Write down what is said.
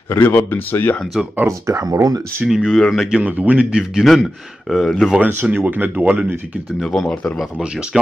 Riḍa Ben Sayaḥ netta d Arezqi Ḥemrun, sin imyuraren-agi d win i d-ibeggnen lebɣi-nsen i wakken ad d-uɣalen i tikkelt nniḍen ɣer terbaɛt n la JSK.